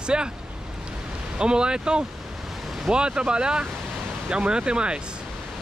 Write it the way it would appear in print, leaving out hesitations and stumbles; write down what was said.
Certo? Vamos lá então? Bora trabalhar e amanhã tem mais.